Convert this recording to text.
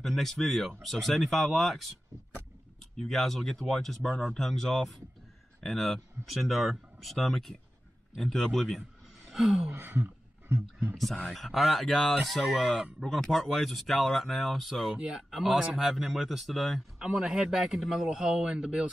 The next video. So 75 likes, you guys will get to watch us burn our tongues off and send our stomach into oblivion. Sigh. All right, guys. So we're gonna part ways with Skylar right now. So yeah, awesome having him with us today. I'm gonna head back into my little hole in the Bills.